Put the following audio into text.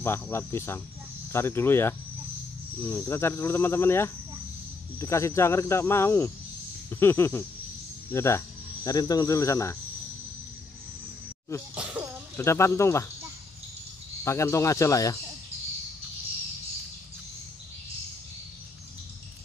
Apa ulat pisang? Cari dulu ya. Kita cari dulu teman-teman ya. Dikasih jangkrik tidak mau. Yaudah, cari untung dulu sana. Udah dapat untung, Pak? Pakai untung aja lah ya.